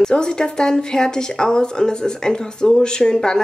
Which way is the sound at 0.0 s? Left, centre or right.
Left.